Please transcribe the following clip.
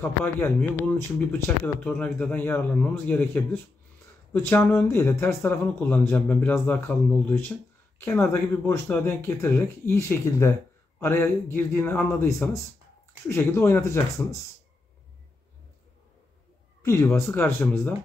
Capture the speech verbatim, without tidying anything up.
Kapağı gelmiyor. Bunun için bir bıçak ya da tornavidadan yararlanmamız gerekebilir. Bıçağın ön değil de ters tarafını kullanacağım ben, biraz daha kalın olduğu için. Kenardaki bir boşluğa denk getirerek iyi şekilde araya girdiğini anladıysanız şu şekilde oynatacaksınız. Pil yuvası karşımızda.